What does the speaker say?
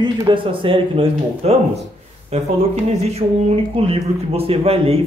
Vídeo dessa série que nós montamos, falou que não existe um único livro que você vai ler e